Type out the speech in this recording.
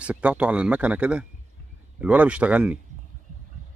بتاعته على المكنه كده، الولا بيشتغلني.